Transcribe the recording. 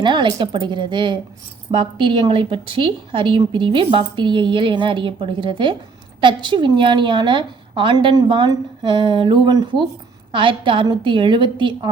என அழைக்கப்படுகிறது. பாக்டீரியங்களை பற்றி அறியும் பிரிவு பாக்டீரிய இயல் என அறியப்படுகிறது. டச்சு விஞ்ஞானியான ஆண்டன் வான் லூவன்ஹூக் 1676.